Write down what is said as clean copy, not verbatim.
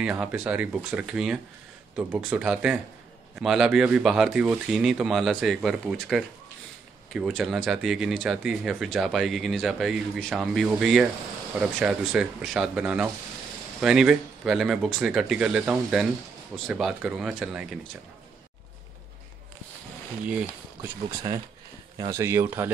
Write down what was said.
यहाँ पे सारी बुक्स रखी हुई हैं, तो बुक्स उठाते हैं। माला भी अभी बाहर थी, वो थी नहीं, तो माला से एक बार पूछ कर कि वो चलना चाहती है कि नहीं चाहती, या फिर जा पाएगी कि नहीं जा पाएगी, क्योंकि शाम भी हो गई है और अब शायद उसे प्रसाद बनाना हो। तो एनीवे पहले मैं बुक्स इकट्ठी कर लेता हूँ, then उससे बात करूँगा चलना है कि नहीं चलना। ये कुछ बुक्स हैं, यहाँ से ये उठा ले।